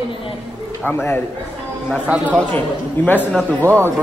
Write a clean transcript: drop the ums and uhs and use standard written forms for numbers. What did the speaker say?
I'm at it. Now stop talking. You messing up the vlog, bro.